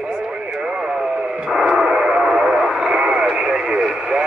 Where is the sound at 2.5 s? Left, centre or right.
Right.